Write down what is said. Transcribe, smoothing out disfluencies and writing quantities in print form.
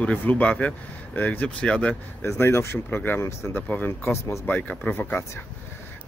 W Lubawie, gdzie przyjadę z najnowszym programem stand-upowym Kosmos, Bajka, Prowokacja.